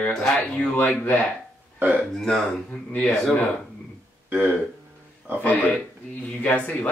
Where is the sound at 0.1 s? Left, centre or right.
Centre.